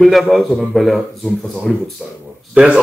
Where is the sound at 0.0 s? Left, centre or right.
Centre.